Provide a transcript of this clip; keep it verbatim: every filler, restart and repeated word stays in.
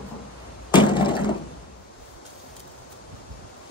(no speech)